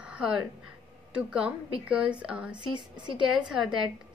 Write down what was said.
Her to come because she tells her that.